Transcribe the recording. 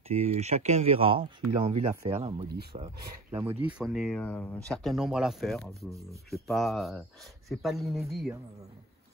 Chacun verra s'il a envie de la faire, la modif. La modif, on est un certain nombre à la faire. C'est pas de l'inédit, hein.